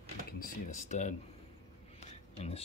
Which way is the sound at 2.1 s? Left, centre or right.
Centre.